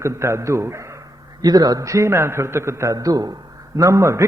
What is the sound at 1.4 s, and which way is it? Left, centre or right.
A man's voice, right.